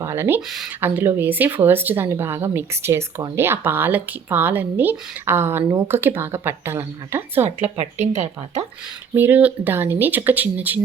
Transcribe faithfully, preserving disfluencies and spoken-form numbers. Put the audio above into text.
పాలని అందులో వేసి ఫస్ట్ దాన్ని బాగా మిక్స్ చేసుకోండి. ఆ పాలకి పాలన్నీ ఆ నూకకి బాగా పట్టాలన్నమాట. సో అట్లా పట్టిన తర్వాత మీరు దానిని చక్కగా చిన్న చిన్న.